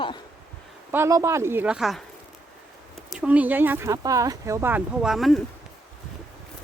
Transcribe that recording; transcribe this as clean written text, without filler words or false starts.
ป่ารอบบ้านอีกละค่ะ ช่วงนี้ยายยักหาปลาแถวบ้านเพราะว่ามัน